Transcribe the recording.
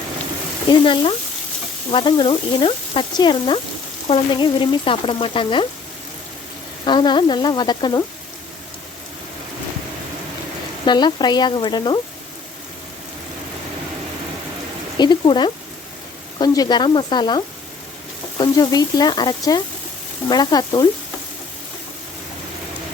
இது நல்லா வதங்கணும். ஏன்னா பச்சையாக இருந்தால் குழந்தைங்க விரும்பி சாப்பிட மாட்டாங்க. அதனால் நல்லா வதக்கணும். நல்லா ஃப்ரை ஆக விடணும். இது கூட கொஞ்சம் கரம் மசாலா, கொஞ்சம் வீட்டில் அரைச்ச மிளகாத்தூள்.